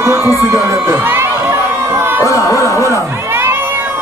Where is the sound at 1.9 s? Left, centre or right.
Right.